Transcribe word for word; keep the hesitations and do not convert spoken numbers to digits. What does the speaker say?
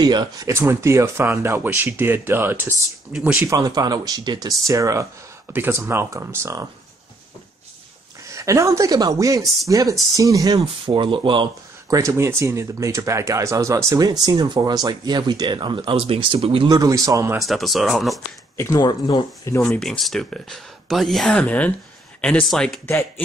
Thea, it's when Thea found out what she did uh, to, when she finally found out what she did to Sarah because of Malcolm. So, and now I'm thinking about, we ain't, we haven't seen him for, well, granted, we ain't seen any of the major bad guys. I was about to say, we ain't seen him for, I was like, yeah, we did. I'm, I was being stupid. We literally saw him last episode. I don't know. Ignore, ignore, ignore me being stupid. But yeah, man. And it's like that.